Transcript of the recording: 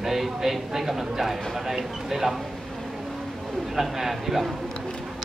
ได้กำลังใจแล้วก็ได้รับ พลังงานที่แบบ